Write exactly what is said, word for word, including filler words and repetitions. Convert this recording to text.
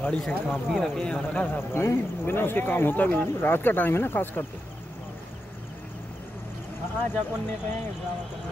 गाड़ी से काम नहीं रखे। हम्म, बिना उसके काम होता भी नहीं, रात का टाइम है ना खास कर तो। हाँ, जा कोने पे।